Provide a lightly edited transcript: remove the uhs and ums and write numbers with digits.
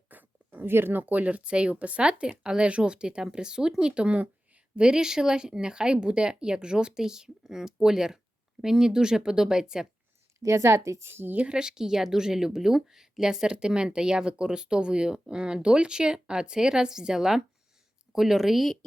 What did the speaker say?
Вірно, колір цей описати, але жовтий там присутній, тому вирішила, нехай буде як жовтий колір. Мені дуже подобається в'язати ці іграшки, я дуже люблю. Для асортимента я використовую Дольче, а цей раз взяла кольори.